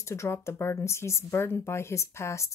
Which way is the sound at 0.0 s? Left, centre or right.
Left.